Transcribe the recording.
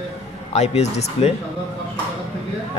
IPS display.